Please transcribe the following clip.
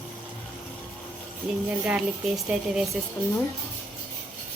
Ginger garlic paste అయితే వేసేసుకుందాం.